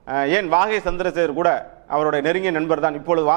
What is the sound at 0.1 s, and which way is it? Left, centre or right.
A man's voice, centre.